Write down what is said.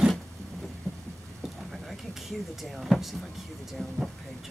I can cue the down. Let me see if I can cue the down page.